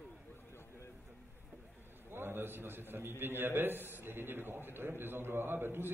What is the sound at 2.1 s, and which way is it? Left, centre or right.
A man's voice, right.